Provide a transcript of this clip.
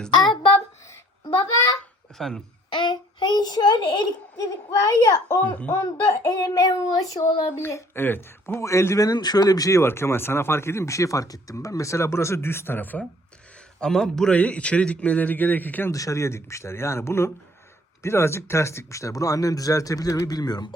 Aa, baba. Efendim. Hani şöyle elektrik var ya, onda eleme uğraşı olabilir. Evet. Bu eldivenin şöyle bir şeyi var Kemal. Sana fark edeyim, bir şey fark ettim ben. Mesela burası düz tarafa. Ama burayı içeri dikmeleri gerekirken dışarıya dikmişler. Yani bunu birazcık ters dikmişler. Bunu annem düzeltebilir mi bilmiyorum.